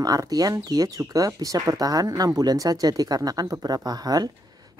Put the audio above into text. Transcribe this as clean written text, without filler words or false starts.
Artian dia juga bisa bertahan 6 bulan saja dikarenakan beberapa hal.